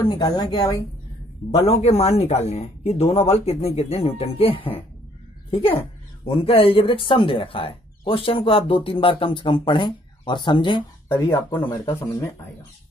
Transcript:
निकालना क्या है भाई, बलों के मान निकालने हैं कि दोनों बल कितने कितने न्यूटन के हैं, ठीक है। उनका एल्जेब्रिक सम दे रखा है। क्वेश्चन को आप 2-3 बार कम से कम पढ़ें और समझें, तभी आपको न्यूमेरिकल समझ में आएगा।